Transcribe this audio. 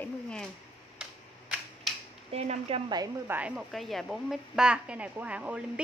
70.000. T577, một cây dài 4m3, cây này của hãng Olympic.